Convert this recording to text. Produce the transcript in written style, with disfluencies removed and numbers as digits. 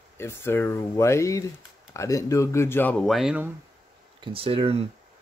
If they're weighed, I didn't do a good job of weighing them, considering